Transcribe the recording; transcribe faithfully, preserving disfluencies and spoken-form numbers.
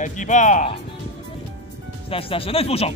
キーパー。下下下、ナイスポジション。